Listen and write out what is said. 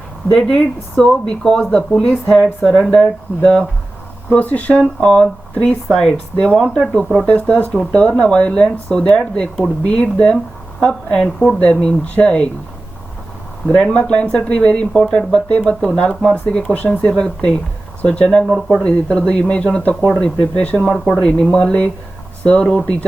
They did so because the police had surrounded the procession on three sides. They wanted to protesters to turn violent so that they could beat them up and put them in jail. Grandma Climbs a Tree very important, ಬತ್ತೇ ಬತ್ತು. 4 ಮಾರ್ಕ್ಸಿಗೆ questions ಇರುತ್ತೆ. So ಚೆನ್ನಾಗಿ ನೋಡ್ಕೊಡ್ರಿ, ಈ ಥರದ್ದು ಇಮೇಜನ್ನು ತಗೊಳ್ರಿ, preparation ಮಾಡ್ಕೊಡ್ರಿ. ನಿಮ್ಮಲ್ಲಿ ಸರು, teacher.